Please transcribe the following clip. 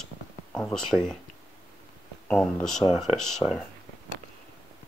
Obviously on the surface, so.